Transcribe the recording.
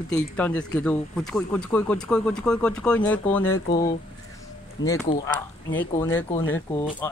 って言ったんですけど、こっち来い、こっち来い、こっち来い、こっち来い、こっち来い、猫、猫、猫、あ、猫、猫、猫、あ。